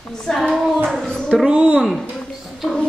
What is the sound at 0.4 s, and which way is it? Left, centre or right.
Hands, centre.